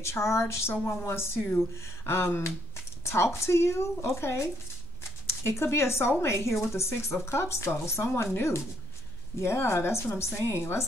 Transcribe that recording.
Charge. Someone wants to talk to you. Okay. It could be a soulmate here with the Six of Cups, though. Someone new. Yeah, that's what I'm saying. Let's